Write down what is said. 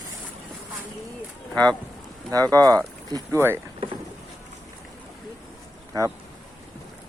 ครับ แล้วก็พริกด้วย ครับ